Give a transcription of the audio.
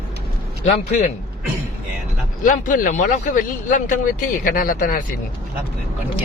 ลำพื้น แม่นลำ ลำพื้นแล้วหมอลำขึ้นไปลำทั้งเวทีคณะรัตนศิลป์ ลำพื้นขอนแก